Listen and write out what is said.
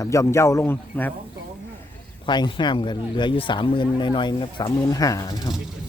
ย่อมเย่าลงนะครับ ควายงามกันเหลืออยู่30,000หน่อยๆนะครับ35,000นะครับ